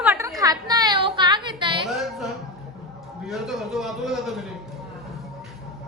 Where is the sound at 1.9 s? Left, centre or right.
Centre.